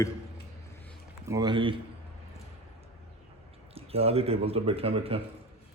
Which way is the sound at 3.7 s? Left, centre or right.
Right.